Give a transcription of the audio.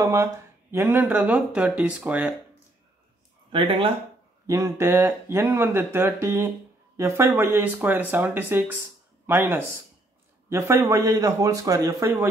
என்னன்றதும் 30 square, ரைட்டுங்களா? Into என் வந்து 30, FIYI square 76 minus FIYI the whole square. FIY.